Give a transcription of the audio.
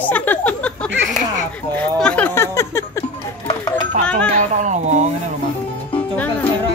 Iki apa? Tak congkel tok lho wong ngene lho maksudku. Congkel.